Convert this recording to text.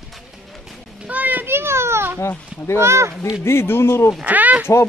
와, 여기 봐봐. 아, 내가 네 눈으로 저.